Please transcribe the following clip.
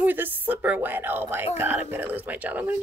Where the slipper went. Oh my God, I'm gonna lose my job. I'm gonna